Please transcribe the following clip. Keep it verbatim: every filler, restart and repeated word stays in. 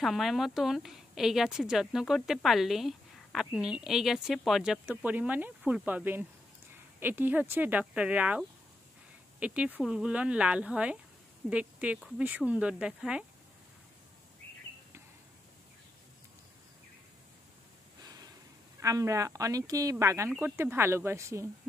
সময় মতন এই গাছের যত্ন করতে পারলে আপনি এই গাছে পর্যাপ্ত পরিমাণে ফুল পাবেন। এটি হচ্ছে ডক্টর রাও। এটির ফুলগুলো লাল হয়, দেখতে খুবই সুন্দর দেখায়। আমরা অনেকেই বাগান করতে ভালোবাসি।